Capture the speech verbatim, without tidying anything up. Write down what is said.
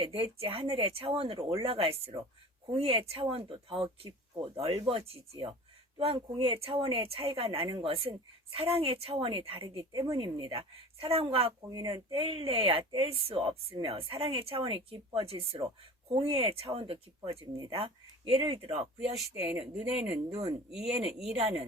넷째 하늘의 차원으로 올라갈수록 공의의 차원도 더 깊고 넓어지지요. 또한 공의의 차원의 차이가 나는 것은 사랑의 차원이 다르기 때문입니다. 사랑과 공의는 뗄래야 뗄 수 없으며 사랑의 차원이 깊어질수록 공의의 차원도 깊어집니다. 예를 들어 구약시대에는 눈에는 눈, 이에는 이라는